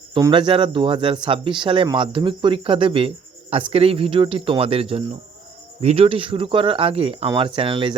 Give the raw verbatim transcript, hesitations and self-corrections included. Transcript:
তোমরা যারা দু হাজার ছাব্বিশ সালে মাধ্যমিক পরীক্ষা দেবে, আজকের এই ভিডিওটি তোমাদের জন্য। ভিডিওটি শুরু করার আগে আমার চ্যানেলে।